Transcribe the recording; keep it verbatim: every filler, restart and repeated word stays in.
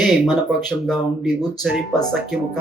మన పక్షంగా ఉండి ఉచ్చరింప సఖ్యము.